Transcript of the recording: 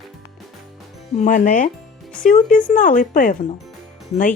Мене всі упізнали, певно.